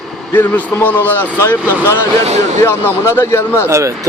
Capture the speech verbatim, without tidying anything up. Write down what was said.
Bir Müslüman olarak sahip de zarar vermiyor diye anlamına da gelmez. Evet.